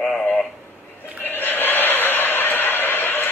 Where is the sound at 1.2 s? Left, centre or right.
Left.